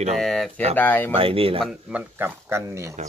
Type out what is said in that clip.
พี่น้อง แต่เสียดาย มัน ใบนี่แหละ มันกลับกันเนี่ย ครับ